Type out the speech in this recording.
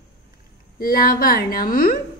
லவணம்.